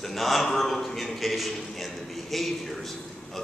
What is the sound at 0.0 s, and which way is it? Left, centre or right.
A man's voice, centre.